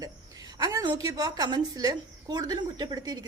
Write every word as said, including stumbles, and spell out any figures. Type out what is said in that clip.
അങ്ങനെ നോക്കിയപ്പോൾ ആ കമന്റ്സിൽ കൂടുതലും കുറ്റപ്പെടുത്തിയിരിക്കുന്നത്.